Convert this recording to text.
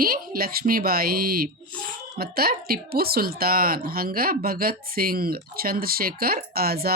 ಲಕ್ಷ್ಮೀಬಾಯಿ ಮತ್ತು ಟಿಪ್ಪು ಸುಲ್ತಾನ್, ಹಂಗೆ ಭಗತ್ ಸಿಂಗ್, ಚಂದ್ರಶೇಖರ್ ಆಜಾದ್.